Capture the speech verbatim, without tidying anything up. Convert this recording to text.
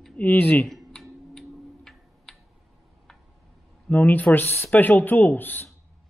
Easy. No need for special tools.